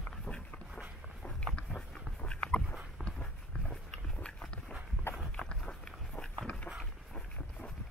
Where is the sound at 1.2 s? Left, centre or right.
Centre.